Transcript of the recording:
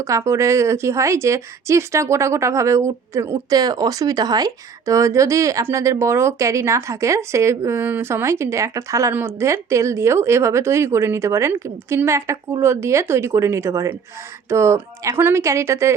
কাপড়ে কি হয় যে চিপসটা গোটা গোটাভাবে উঠতে উঠতে অসুবিধা হয়। তো যদি আপনাদের বড় ক্যারি না থাকে সে সময় কিন্তু একটা থালার মধ্যে তেল দিয়েও এভাবে তৈরি করে নিতে পারেন, কিংবা একটা কুলো দিয়ে তৈরি করে নিতে পারেন। তো এখন আমি ক্যারিটাতে।